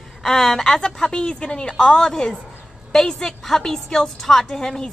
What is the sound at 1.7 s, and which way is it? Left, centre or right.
A woman's voice, centre.